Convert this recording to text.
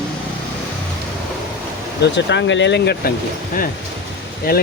এটা হচ্ছে টাঙ্গাইল এলেঙ্গার টাঙ্কি। হ্যাঁ।